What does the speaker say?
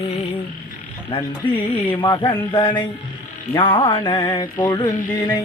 Nandi மகந்தனை Gnana கொழுந்தினை.